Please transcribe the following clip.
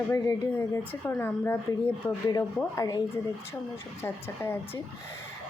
সবাই রেডি হয়ে গেছে, কারণ আমরা বেরোবো। আর এই যে দেখছো আমরা সব চার চাকায় আছি।